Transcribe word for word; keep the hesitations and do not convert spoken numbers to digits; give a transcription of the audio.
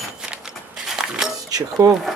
Чехол.